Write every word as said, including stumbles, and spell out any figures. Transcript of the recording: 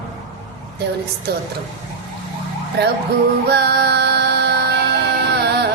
దేవునికి స్తోత్రం. ప్రభువా.